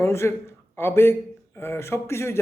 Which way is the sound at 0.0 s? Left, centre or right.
Left.